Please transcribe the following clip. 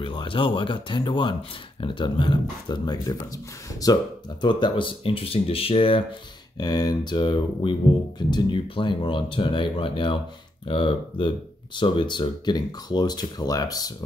Realize, oh, I got 10 to 1, and it doesn't matter. It doesn't make a difference. So I thought that was interesting to share, and we will continue playing. We're on turn 8 right now. The Soviets are getting close to collapse.